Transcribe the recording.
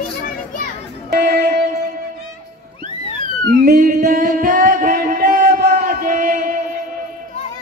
मृदंग घंटा बाजे।